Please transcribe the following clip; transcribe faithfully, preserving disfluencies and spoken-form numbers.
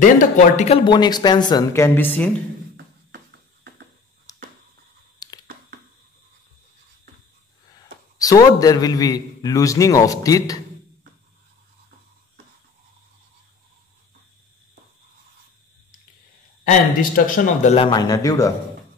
Then the cortical bone expansion can be seen. So there will be loosening of teeth. And destruction of the lamina dura.